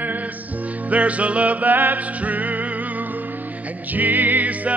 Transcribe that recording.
There's a love that's true, and Jesus.